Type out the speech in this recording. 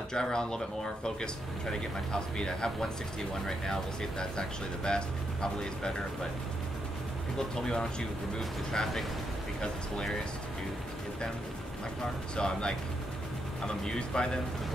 Drive around a little bit more, focus, and try to get my top speed. I have 161 right now. We'll see if that's actually the best. It probably is better, but people have told me, why don't you remove the traffic, because it's hilarious to hit them with my car. So I'm amused by them.